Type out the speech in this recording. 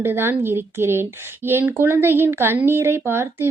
கொண்டுதான் இருக்கிறேன். என் குழந்தையின் கண்ணீரை பார்த்து.